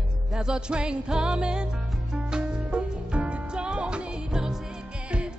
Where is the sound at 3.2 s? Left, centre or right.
Right.